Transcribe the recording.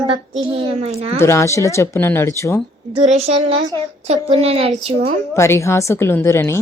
భక్తిహీనమైన దురాశల చొప్పున నడుచు దురశల చొప్పున నడుచు పరిహాసకులుందురని.